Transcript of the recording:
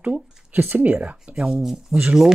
Que se mira. É um slogan.